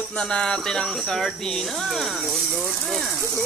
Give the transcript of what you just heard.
Na natin ang sardinas. Ayan.